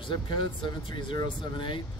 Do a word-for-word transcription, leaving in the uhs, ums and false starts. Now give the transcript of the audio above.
Zip code seven three zero seven eight.